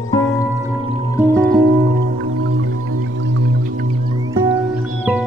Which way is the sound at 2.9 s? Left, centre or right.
Right.